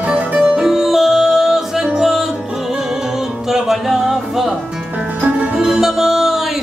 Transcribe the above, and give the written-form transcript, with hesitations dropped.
Mas enquanto trabalhava, mamãe.